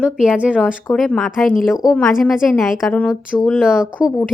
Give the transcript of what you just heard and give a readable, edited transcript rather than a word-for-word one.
পেঁয়াজের রস করে মাথায় নিল। ও মাঝে মাঝে নেয়, কারণ ওর চুল খুব উঠে।